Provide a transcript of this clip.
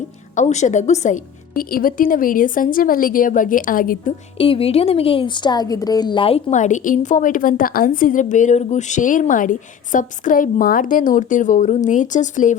ಔಷಧಕ್ಕೂ ಸೈ. ಇವತ್ತಿನ ವಿಡಿಯೋ ಸಂಜೆ ಮಲ್ಲಿಗೆಯ ಬಗ್ಗೆ ಆಗಿತ್ತು. ಈ ವಿಡಿಯೋ ನಿಮಗೆ ಇಷ್ಟ ಆಗಿದ್ರೆ ಲೈಕ್ ಮಾಡಿ, ಇನ್ಫಾರ್ಮೇಟಿವ್ ಅಂತ ಅನಿಸಿದರೆ ಬೇರೆಯವ್ರಿಗೂ ಶೇರ್ ಮಾಡಿ. ಸಬ್ಸ್ಕ್ರೈಬ್ ಮಾಡದೆ ನೋಡ್ತಿರುವವರು ನೇಚರ್ಸ್ ಫ್ಲೇವರ್.